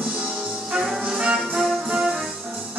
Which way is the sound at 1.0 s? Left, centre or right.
Centre.